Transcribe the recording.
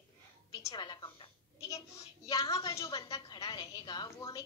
पीछे वाला कमरा, ठीक है। यहाँ पर जो बंदा खड़ा रहेगा वो हमें।